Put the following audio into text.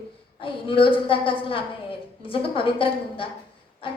ఇన్ని రోజుల దాకా అసలు ఆమె నిజంగా పవిత్రంగా ఉందా?